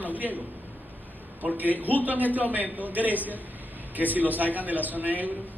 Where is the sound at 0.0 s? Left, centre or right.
Right.